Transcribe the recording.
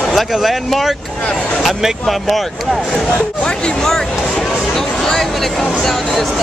Like a landmark, I make my mark. Marky Mark don't play when it comes down to this.